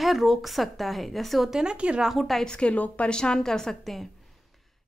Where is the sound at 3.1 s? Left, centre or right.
Centre.